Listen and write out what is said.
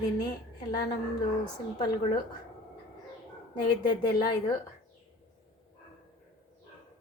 ಎಲ್ಲ ನಮ್ಮದು ಸಿಂಪಲ್ಗಳು ನೈವೇದ್ಯದ್ದೆಲ್ಲ ಇದು.